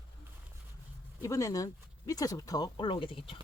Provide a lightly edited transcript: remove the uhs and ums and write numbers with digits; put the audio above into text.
이번에는 밑에서부터 올라오게 되겠죠.